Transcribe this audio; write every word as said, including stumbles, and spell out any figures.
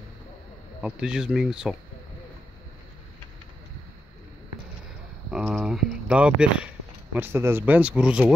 Алты жүз миң сом. Дагы бир Mercedes Benz грузовой.